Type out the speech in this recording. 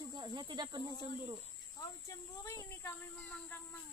Juga, saya tidak pernah cemburu. Kau cemburu ini kami memanggang-manggang.